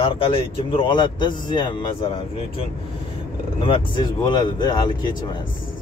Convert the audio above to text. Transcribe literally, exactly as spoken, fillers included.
Orqali kimdir oladida sizni ham, masalan. Shuning uchun nima qilsangiz bo'ladida, hali kech emas.